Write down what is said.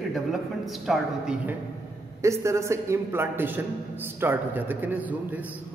Development start होती है, इस तरह से इम्प्लांटेशन स्टार्ट हो जाता है। Can you zoom this?